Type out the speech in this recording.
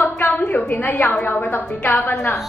今條片咧又有個特別嘉賓啦。